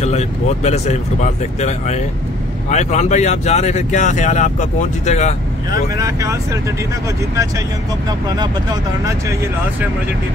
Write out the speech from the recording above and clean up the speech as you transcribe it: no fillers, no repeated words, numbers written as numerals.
बहुत पहले से फुटबॉल देखते आए हैं। आए फरहान भाई, आप जा रहे हैं, फिर क्या ख्याल है आपका, कौन जीतेगा? यार मेरा ख्याल से अर्जेंटीना को जीतना चाहिए, उनको अपना पुराना बदला उतारना चाहिए। Last time Argentina.